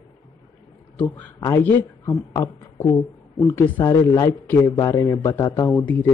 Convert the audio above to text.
तो आइए हम आपको उनके सारे लाइफ के बारे में बताता हूँ धीरे।